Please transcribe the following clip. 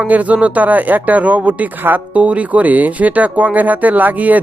এর জন্য তারা একটা রোবোটিক হাত তৈরি করে সেটা কং এর হাতে লাগিয়ে।